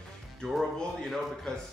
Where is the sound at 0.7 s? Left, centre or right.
Centre.